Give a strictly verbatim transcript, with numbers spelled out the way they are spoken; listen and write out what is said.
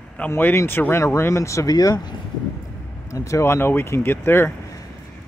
I'm waiting to rent a room in Sevilla until I know we can get there.